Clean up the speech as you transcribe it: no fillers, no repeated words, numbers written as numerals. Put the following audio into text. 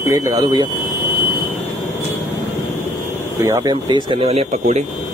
Plate लगा दो भैया। तो यहाँ पे हम टेस्ट करने वाले हैं पकोड़े।